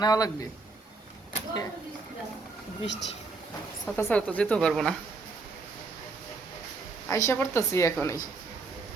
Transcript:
নেওয়া লাগবে। বৃষ্টি, ছাতা ছাড়া তো যেতেও পারবো না। আইসা পড়তেছি এখনই।